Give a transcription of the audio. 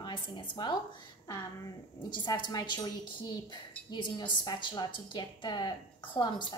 Icing as well. You just have to make sure you keep using your spatula to get the clumps.